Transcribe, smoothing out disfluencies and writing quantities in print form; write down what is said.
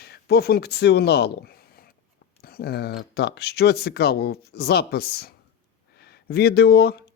По функціоналу. Так, що цікаво, запис відео.